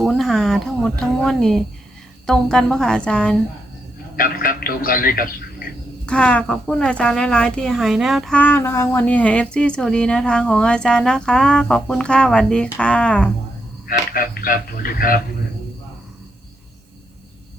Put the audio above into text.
05ทั้งหมดทั้งมวลนี่ ตรงกันบ่คะอาจารย์ ครับครับตรงกันเลยครับ ค่ะ ขอบคุณอาจารย์หลาย ๆ ที่ให้แนวทางนะคะ วันนี้ให้ FC สวัสดีแนวทางของอาจารย์นะคะ ขอบคุณค่ะสวัสดีค่ะ ครับครับครับสวัสดีครับ